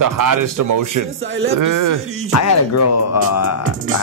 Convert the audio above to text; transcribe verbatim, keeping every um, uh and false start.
The hottest emotion. I had a girl, uh,